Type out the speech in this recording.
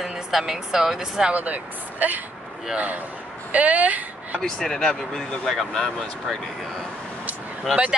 In the stomach, so this is how it looks. Yo. I be standing up, it really look like I'm 9 months pregnant, yo. But